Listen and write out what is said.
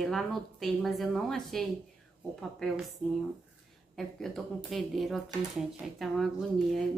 Eu anotei, mas eu não achei o papelzinho. É porque eu tô com um predeiro aqui, gente. Aí tá uma agonia.